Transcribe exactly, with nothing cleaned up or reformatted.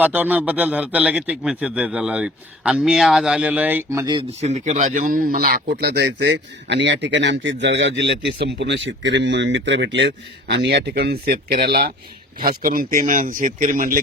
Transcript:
वातावरणात बदल झाला तर लगेच एक मेसेज द्यायला झाला. आणि मी आज आलेलो आहे म्हणजे सिंदखेड राजाहून मला अकोटला जायचं आहे आणि या ठिकाणी आमचे जळगाव जिल्ह्यातील संपूर्ण शेतकरी म- मित्र भेटले आणि या ठिकाणी शेतकऱ्याला खास करून ते म- शेतकरी म्हणले.